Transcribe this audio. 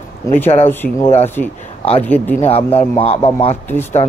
এছাড়াও সিংহ রাশি আজকের দিনে আপনার মা বা মাতৃস্থান।